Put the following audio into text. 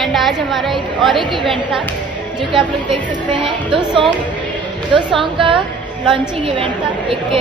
And आज हमारा एक और एक इवेंट था जो कि आप लोग देख सकते हैं, दो सॉन्ग का लॉन्चिंग इवेंट था। एक।